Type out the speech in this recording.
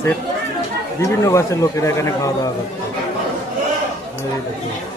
বিভিন্ন বাসের লোকেরা এখানে খাওয়া দাওয়া করছে। এই দেখুন।